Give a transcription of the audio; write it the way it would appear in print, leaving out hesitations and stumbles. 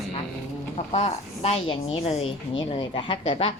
เขาก็ได้อย่างนี้เลยอย่างนี้เลย แต่ถ้าเกิดว่า